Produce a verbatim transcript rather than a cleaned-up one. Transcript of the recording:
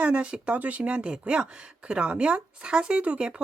하나씩 떠주시면 되고요. 그러면 사슬 두 개.